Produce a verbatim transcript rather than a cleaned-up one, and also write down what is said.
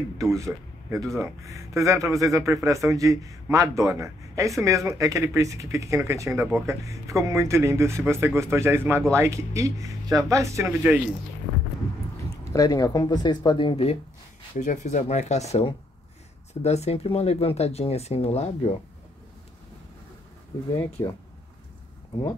Medusa. Medusa não. Tô dizendo pra vocês a perfuração de Madonna. É isso mesmo, é aquele piercing que fica aqui no cantinho da boca. Ficou muito lindo. Se você gostou, já esmaga o like e já vai assistindo o vídeo aí. Galerinha, ó, como vocês podem ver, eu já fiz a marcação. Você dá sempre uma levantadinha assim no lábio, ó. E vem aqui, ó. Vamos lá?